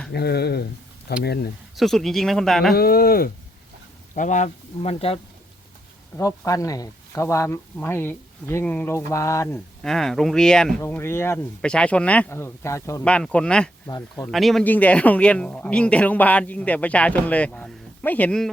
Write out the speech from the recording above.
เออเขมรน่ะ สุดๆจริงๆนะคุณตานะ เออแต่ว่ามันจะรบกันเนี่ยเขาว่าไม่ให้ยิงโรงพยาบาล โรงเรียน โรงเรียน ประชาชนนะ เออประชาชน บ้านคนนะ บ้านคน อันนี้มันยิงแต่โรงเรียน อ๋อ ยิงแต่โรงพยาบาลยิงแต่ประชาชนเลย โรงพยาบาล ไม่เห็น